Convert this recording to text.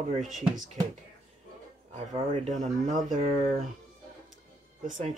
Strawberry cheesecake. I've already done another, this ain't